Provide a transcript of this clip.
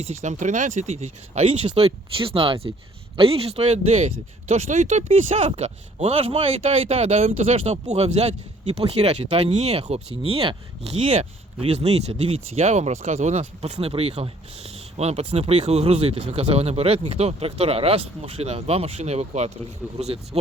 Тисяч, там 13 тисяч, а інші стоять 16, а інші стоять 10. То що і то 50-ка. Вона ж має і та, да, МТЗшного пуга взять і похерячить. Та ні, хлопці, ні, є різниця. Дивіться, я вам розказую, у нас пацани приїхали. Вон пацани приїхали грузитись. Він казав, не бере ніхто трактора. Раз машина, два машини евакуатор їхали грузитись.